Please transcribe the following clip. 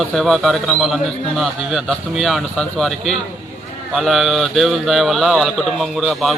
సేవా కార్యక్రమాలు అందిస్తున్న దివ్య దస్తుమియా అండ్ సన్స్ వారికి వాళ్ళ దేవుని దయ వల్ల వాళ్ళ కుటుంబం కూడా బాగు.